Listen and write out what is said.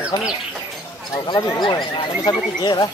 Kami, oh, kalau biru, kami sampai tiga lah.